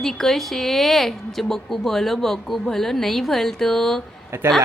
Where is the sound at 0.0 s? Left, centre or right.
Centre.